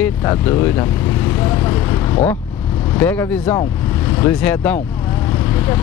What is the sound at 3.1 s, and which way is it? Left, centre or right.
Speech, centre.